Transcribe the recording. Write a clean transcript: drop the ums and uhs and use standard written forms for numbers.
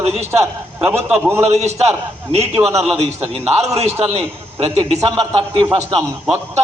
Register, ప్రభుత్వ భూముల register, నీటి వనరుల రిజిస్టర్, ఈ 4 రిజిస్టర్ని ప్రతి డిసెంబర్ 31 మొత్తం.